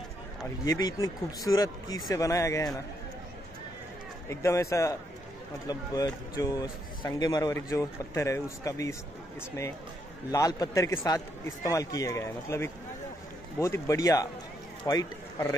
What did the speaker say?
और ये भी इतनी खूबसूरत की से बनाया गया है ना, एकदम ऐसा मतलब जो संगमरमरी जो पत्थर है उसका भी इसमें लाल पत्थर के साथ इस्तेमाल किया गया है। मतलब एक बहुत ही बढ़िया व्हाइट और।